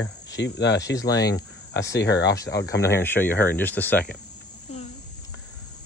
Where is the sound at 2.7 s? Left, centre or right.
Centre.